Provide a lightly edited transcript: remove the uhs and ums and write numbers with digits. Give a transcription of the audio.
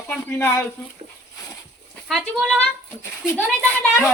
પણ પીને આવ્યો છું. સાચું બોલો હા, પીધો નહીં તમે દારૂ?